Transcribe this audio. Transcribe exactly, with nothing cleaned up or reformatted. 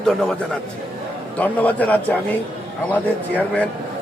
ধন্যবাদ জানাচ্ছি। ধন্যবাদ জানাচ্ছি আমি আমাদের চেয়ারম্যান।